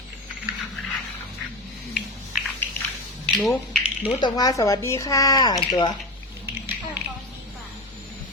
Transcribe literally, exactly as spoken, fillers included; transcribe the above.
หนู หนูต้องว่าสวัสดีค่ะตัว เออขอดีกว่า